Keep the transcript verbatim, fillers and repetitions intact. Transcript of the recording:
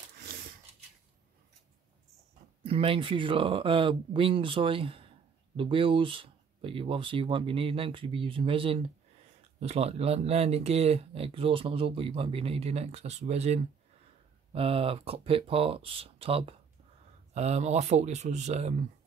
Main fuselage, uh, wings, sorry, the wheels, but you obviously won't be needing them because you'll be using resin. It's like landing gear, exhaust nozzle, but you won't be needing that because that's resin. Uh, cockpit parts, tub. Um, I thought this was um,